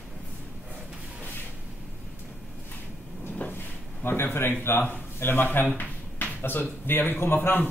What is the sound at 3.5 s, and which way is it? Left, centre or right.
Drawer open or close, left.